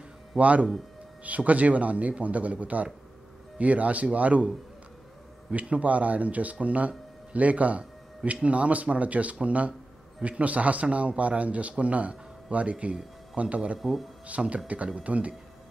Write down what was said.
వారు సుఖజీవనాన్ని పొందగలుగుతారు. ఈ రాశి వారు విష్ణు పారాయణం చేసుకున్న లేక విష్ణునామస్మరణ చేసుకున్న, విష్ణు సహస్రనామ పారాయణం చేసుకున్న వారికి కొంతవరకు సంతృప్తి కలుగుతుంది.